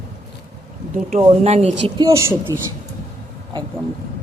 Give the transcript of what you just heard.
দুটো ওড়না নিয়েছি পিওর সুতির একদম।